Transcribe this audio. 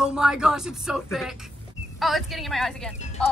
Oh my gosh, it's so thick. Oh, it's getting in my eyes again. Oh.